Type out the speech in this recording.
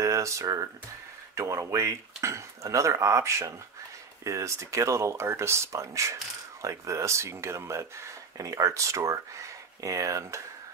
This or don't want to wait. Another option is to get a little artist sponge like this. You can get them at any art store, and